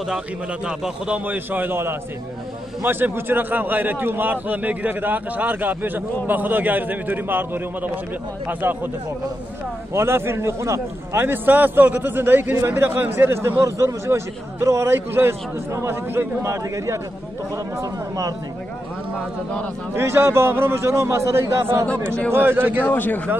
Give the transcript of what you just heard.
حقی ملت با خدا ما شاهد حال هستیم. ما شم کوچه رقم غیرتی و مرد خدا می‌گیره که در حقش هر گپ می‌شه، با خدا گیر زمینطوری مرد وری اومده باشه از خود دفاع کنه. والا فیلم خونه همین 100 سال که تو زندگی کنی و می‌ره رقم زیر استعمار ظلم می‌شه باشی، تو رو وارای کجای اسلام هستی، کجای مردگری که تو خدا مسلمان مرد نیست. اینجا با امرم جنو مسئله گپ نمی‌شه.